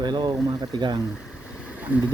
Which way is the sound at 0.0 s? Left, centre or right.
Right.